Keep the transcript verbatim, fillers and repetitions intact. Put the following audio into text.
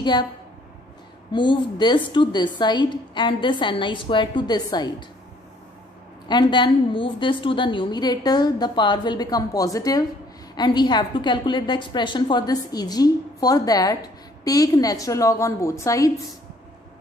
Gap. Move this to this side and this N I square to this side. And then move this to the numerator, the power will become positive, and we have to calculate the expression for this E G. For that, take natural log on both sides.